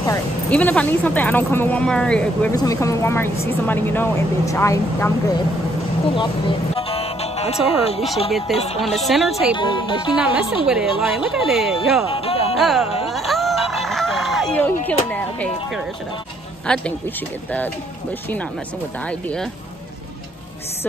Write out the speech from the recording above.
Part. Even if I need something, I don't come to Walmart. Every time you come to Walmart, you see somebody you know, and bitch, I'm good. Cool off of it. I told her we should get this on the center table, but she not messing with it. Like, look at it, yo. Yo, he killing that. Okay, period, shut up. I think we should get that, but she not messing with the idea. So.